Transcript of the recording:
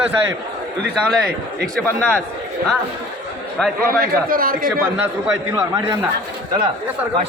साहेब, तुझी चांगलं आहे. 150. हा काय तुला पाहिजे का? 150 रुपये तीन वार माहिती त्यांना. चला.